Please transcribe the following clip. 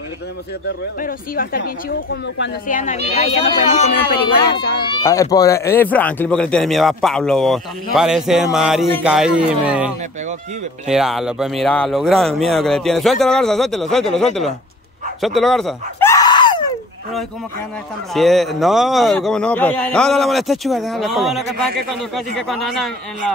Tenemos 7 ruedas. Pero sí va a estar bien chivo como cuando sea Navidad y ya no podemos comer un periguay asado. Ay, pobre Franklin, porque le tiene miedo a Pablo, vos. Parece marica ahí, me. Me pegó aquí, ve. Míralo, pues míralo, gran miedo que le tiene. Suéltalo, Garza, suéltelo, suéltelo, suéltelo. Suéltelo, Garza. Pero es como que anda tan bravo. Sí, no, ¿cómo no? Pues. No, no la molesté, chuga, déjala. No, lo que pasa es que cuando casi que cuando andan en la...